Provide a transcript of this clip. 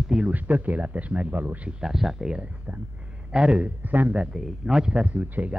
Stílus tökéletes megvalósítását éreztem. Erő, szenvedély, nagy feszültség.